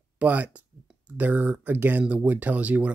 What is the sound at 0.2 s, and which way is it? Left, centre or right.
Speech, centre.